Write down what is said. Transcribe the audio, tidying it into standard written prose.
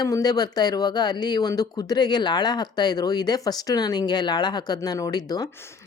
ಮುಂದೆ ಬರ್ತಾ ಇರುವಾಗ ಅಲ್ಲಿ ಒಂದು ಕುದುರೆಗೆ ಲಾಳ ಹಾಕ್ತಾ ಇದ್ರು. ಇದೇ ಫಸ್ಟ್ ನಾನು ಹಿಂಗೆ ಲಾಳ ಹಾಕೋದನ್ನ ನೋಡಿದ್ದು.